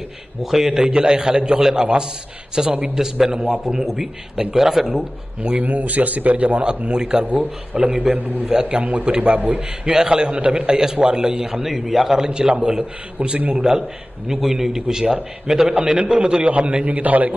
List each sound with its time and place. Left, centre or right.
0.4 s a man's voice: centre
0.8 s a man's voice: right
5.6 s a man's voice: right
6.9 s a man's voice: right
8.5 s a man's voice: right
9.6 s a man's voice: centre
10.8 s a man's voice: centre
12.3 s a man's voice: right
16.4 s a man's voice: right